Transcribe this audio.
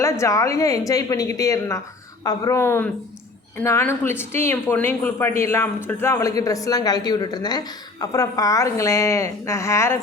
ஜாலியாக என்ஜாய் பண்ணிக்கிட்டே இருந்தான். அப்புறம் நானும் குளிச்சுட்டு என் பொண்ணையும் குளிப்பாட்டிடலாம் அப்படின்னு சொல்லிட்டு தான் அவளுக்கு ட்ரெஸ்லாம் கழட்டி விட்டுட்டு இருந்தேன். அப்புறம் பாருங்களேன், நான் ஹேரை.